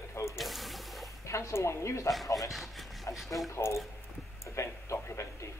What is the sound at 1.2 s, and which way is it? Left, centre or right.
Speech, left.